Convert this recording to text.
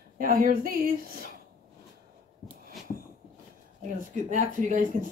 Yeah, here's these. I'm gonna scoot back so you guys can